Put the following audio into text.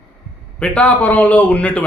పిఠాపురంలో ఉన్నటువంటి